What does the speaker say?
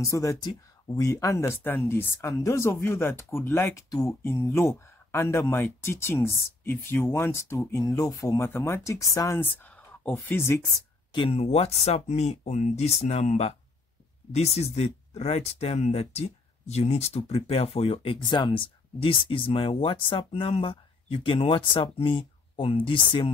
So that we understand this. And those of you that could like to enroll under my teachings, if you want to enroll for mathematics, science, or physics, can WhatsApp me on this number. This is the right time that you need to prepare for your exams. This is my WhatsApp number. You can WhatsApp me on this same